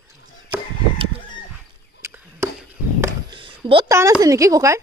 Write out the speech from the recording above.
বহুত টান আছে নেকি ককাই?